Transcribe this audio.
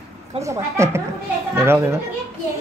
राहू दे ना.